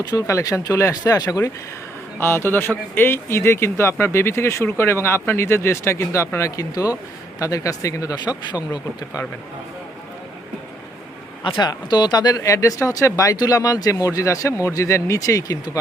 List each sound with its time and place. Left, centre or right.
0.0 s speech: left
0.3 s speech: left
2.1 s speech: left
8.1 s speech: left
11.4 s speech: left
11.7 s speech: left